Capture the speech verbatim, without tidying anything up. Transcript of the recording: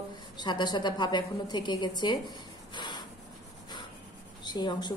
সাদা সাদা ভাব এখনো থেকে গেছে, সেই অংশ।